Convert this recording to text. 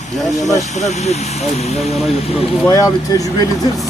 Yan yana, Karşılaştırabiliriz. aynen yan yana götürelim. Bu bayağı bir tecrübelidir.